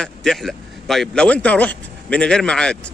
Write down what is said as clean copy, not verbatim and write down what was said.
تحلق. طيب لو انت رحت من غير ميعاد.